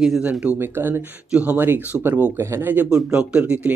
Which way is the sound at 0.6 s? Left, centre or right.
Right.